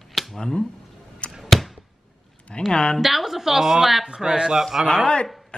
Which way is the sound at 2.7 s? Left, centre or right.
Left.